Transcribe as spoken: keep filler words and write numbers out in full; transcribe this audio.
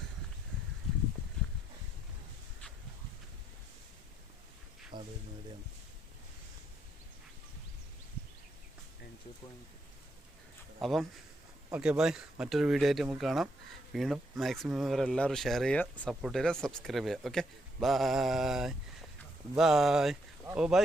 അത് മീഡിയം. അപ്പം okay, by. മറ്റൊരു വീഡിയോ ആയിട്ട് നമുക്ക് കാണാം വീണ്ടും. മാക്സിമം എല്ലാവരും ഷെയർ ചെയ്യുക, സപ്പോർട്ട് ചെയ്യുക, സബ്സ്ക്രൈബ് ചെയ്യുക. Okay, bye bye. Oh bye.